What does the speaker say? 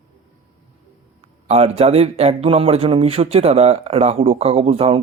আর যাদের 1-2 নম্বরের জন্য মিস হচ্ছে তারা রাহু রক্ষা কবচ ধারণ।